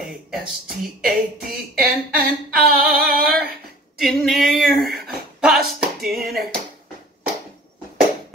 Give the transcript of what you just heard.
Pastadnr. Dinner, pasta dinner.